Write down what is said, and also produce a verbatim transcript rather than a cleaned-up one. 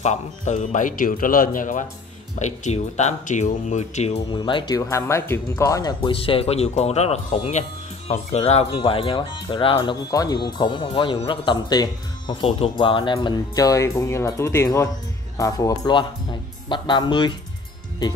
Phẩm từ bảy triệu trở lên nha các bác, bảy triệu, tám triệu, mười triệu, mười mấy triệu, hai mấy triệu cũng có nha. quy xê có nhiều con rất là khủng nha. Còn Crown cũng vậy nha các bác, Crown nó cũng có nhiều con khủng, có nhiều con rất là tầm tiền, còn phụ thuộc vào anh em mình chơi cũng như là túi tiền thôi, và phù hợp loa. Bắt ba mươi.